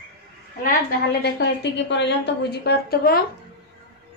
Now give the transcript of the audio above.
ହେଲା, ତାହେଲେ ଦେଖ, ଏତିକି ପର୍ଯ୍ୟନ୍ତ ବୁଝିପାରୁଥିବ।